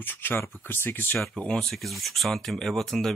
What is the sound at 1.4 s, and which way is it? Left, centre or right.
Speech, centre.